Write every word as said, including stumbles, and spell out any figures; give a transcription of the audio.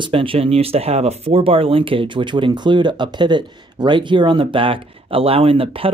Suspension used to have a four-bar linkage, which would include a pivot right here on the back, allowing the pedal.